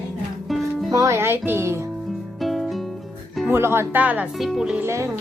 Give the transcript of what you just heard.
มอยไอตี มูลออนต้าล่ะซิปุรีแรง